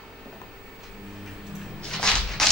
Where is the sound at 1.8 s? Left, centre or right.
Centre.